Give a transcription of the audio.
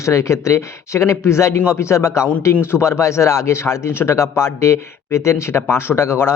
ক্ষেত্রে সেখানে presiding officer বা কাউন্টিং সুপারভাইজার আগে 350 টাকা পার ডে পেতেন, সেটা 500 টাকা করা।